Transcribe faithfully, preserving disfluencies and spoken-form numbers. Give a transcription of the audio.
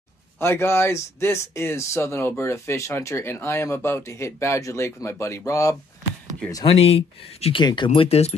Hi guys, this is Southern Alberta Fish Hunter, and I am about to hit Badger Lake with my buddy Rob. Here's Honey. She can't come with us, but